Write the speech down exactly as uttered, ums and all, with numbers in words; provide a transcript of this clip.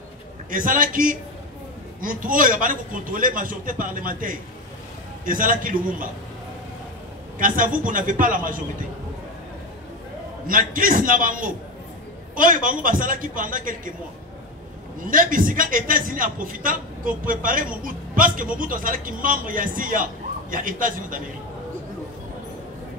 Ezalaki motu oyo abandi kocontrôle majorité parlementaire, ezalaki Lumumba. Kasavubu n'avait pas la majorité. Na crise na bango oyo bango basalaki pendant quelques mois, nde bisika États-Unis aprofita kopréparer Mobutu, parce que Mobutu azalaki membre ya C I A ya États-Unis d'Amérique.